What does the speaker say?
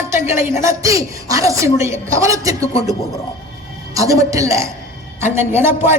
போராட்டங்களை நடத்தி அரசினுடைய கவனத்திற்கு கொண்டு போகிறோம். அது மட்டும் இல்ல, அண்ணன் எடப்பாடி.